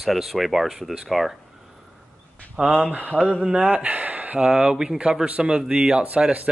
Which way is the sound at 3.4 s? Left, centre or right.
Centre.